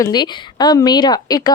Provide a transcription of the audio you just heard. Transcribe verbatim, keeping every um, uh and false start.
మీరా. ఇక.